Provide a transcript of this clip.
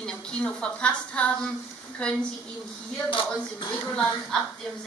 Im Kino verpasst haben, können Sie ihn hier bei uns im Legoland ab dem